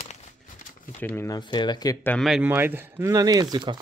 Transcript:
Úgyhogy mindenféleképpen megy majd. Na nézzük.